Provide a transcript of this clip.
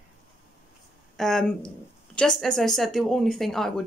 Just as I said, the only thing I would